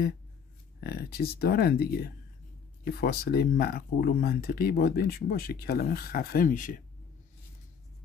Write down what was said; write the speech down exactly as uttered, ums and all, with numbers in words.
چیز دارن دیگه، یه فاصله معقول و منطقی باید بینشون باشه، کلمه خفه می‌شه.